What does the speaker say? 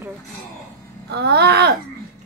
Ah!